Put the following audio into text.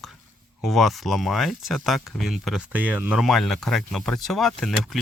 У вас ламається, так, він перестає нормально, коректно працювати, не включається.